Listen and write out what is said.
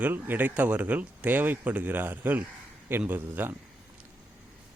இடைத்தவர்கள் தேவைப்படுகிறார்கள் என்பதுதான்.